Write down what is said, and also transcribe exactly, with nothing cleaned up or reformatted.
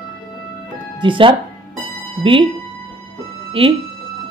G sharp, B, E.